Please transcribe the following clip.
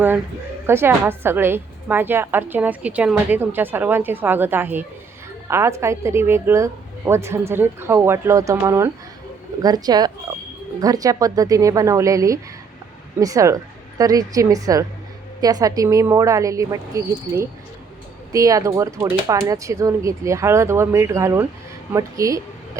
कसे आहात सगळे? माझ्या अर्चना's किचनमध्ये तुमच्या सर्वांचे स्वागत आहे. आज काहीतरी वेगळं व झणझणीत खाऊ वाटलं होतं म्हणून घरच्या घरच्या पद्धतीने बनवलेली मिसळ, तर्रीची मिसळ. त्यासाठी मी मोड आलेली मटकी घेतली. ती अगोदर थोडी पाण्यात शिजवून घेतली. हळद व मीठ घालून मटकी.